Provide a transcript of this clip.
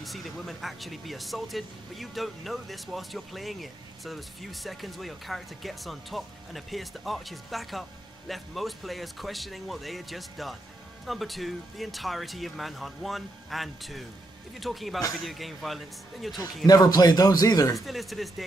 You see the woman actually be assaulted, but you don't know this whilst you're playing it, so those few seconds where your character gets on top and appears to arch his back up left most players questioning what they had just done. Number 2, the entirety of Manhunt 1 and 2. If you're talking about video game violence, then you're talking about Never played those either. It still is to this day.